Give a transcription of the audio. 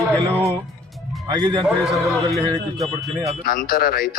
ಗೆಲುವು ಆಗಿದೆ ಅಂತ ಈ ಸಂದರ್ಭದಲ್ಲಿ ಹೇಳಿಕ್ಕೆ ಇಷ್ಟಪಡ್ತೀನಿ. ಅದು ನಂತರ ರೈತ.